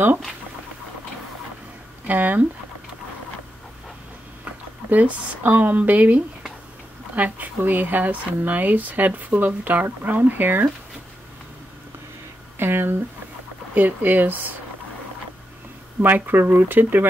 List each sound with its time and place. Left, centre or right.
2.0 s speech: right
4.9 s speech: right
12.5 s speech: right
16.0 s speech: right